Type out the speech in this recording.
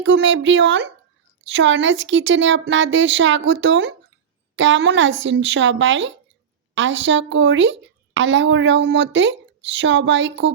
আলাইকুম এভরিওয়ান, স্বর্ণাজ কিচেনে আপনাদের স্বাগতম। কেমন আছেন সবাই? আশা করি আল্লাহর রহমতে সবাই খুব